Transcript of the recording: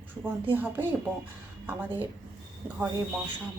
সুগন্ধি হবে এবং আমাদের ঘরের মশা।